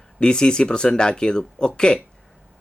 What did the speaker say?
DCC പ്രസിഡന്റാക്കിയതും ഒക്കെ.